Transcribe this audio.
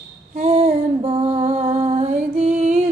And by the